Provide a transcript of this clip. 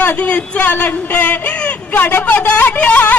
చదివించాలంటే గడప దాటి.